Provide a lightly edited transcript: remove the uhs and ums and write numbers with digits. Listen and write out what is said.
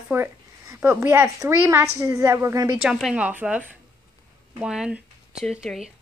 For it. But we have 3 mattresses that we're going to be jumping off of. 1, 2, 3.